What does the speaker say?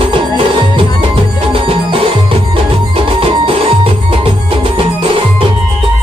(no speech)